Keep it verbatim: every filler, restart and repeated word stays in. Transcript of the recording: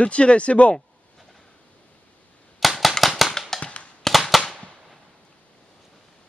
De tirer, c'est bon.